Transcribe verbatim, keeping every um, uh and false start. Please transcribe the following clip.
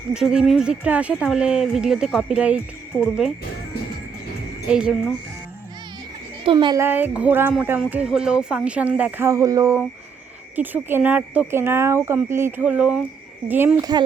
যদি মিউজিকটা আসে তাহলে ভিডিওতে কপিরাইট পড়বে, এই জন্য। তো মেলায় ঘোরা মোটামুটি হলো, ফাংশন দেখা হলো, কিছু কেনার তো কেনাও কমপ্লিট হলো, গেম খেলা।